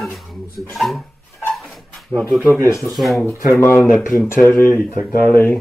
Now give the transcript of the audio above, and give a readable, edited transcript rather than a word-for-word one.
Muzyczny. No to wiesz, to są termalne printery i tak dalej.